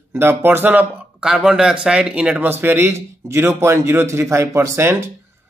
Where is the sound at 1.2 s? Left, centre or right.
Centre.